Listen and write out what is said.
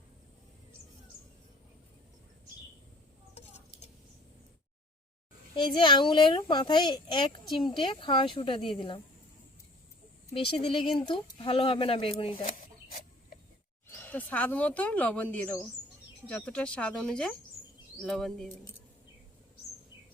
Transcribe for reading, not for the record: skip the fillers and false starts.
এই যে আঙুলের মাথায় এক চিমটে খাওয়া সোডা দিয়ে দিলাম, বেশি দিলে কিন্তু ভালো হবে না বেগুনিটা। তো স্বাদ মতো লবণ দিয়ে দেবো, যতটা স্বাদ অনুযায়ী লবণ দিয়ে দিলাম।